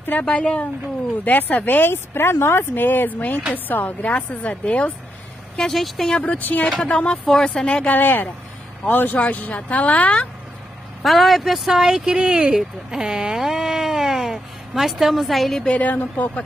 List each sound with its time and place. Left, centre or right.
0.2 s speech: left
1.2 s a woman's voice: left
5.6 s speech: centre
6.2 s a woman's voice: left
6.8 s speech: centre
7.9 s a woman's voice: left
11.0 s speech: centre
15.7 s a woman's voice: left